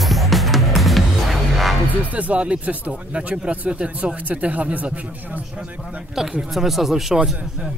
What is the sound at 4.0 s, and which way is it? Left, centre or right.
Speech, right.